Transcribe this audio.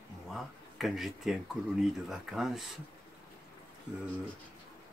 Moi, quand j'étais en colonie de vacances,